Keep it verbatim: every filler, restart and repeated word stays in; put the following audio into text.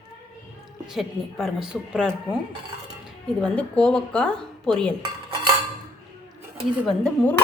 சட்னி பாருங்கள், சூப்பராக இருக்கும். இது வந்து கோவக்காய் பொரியல். இது வந்து முருங்கை.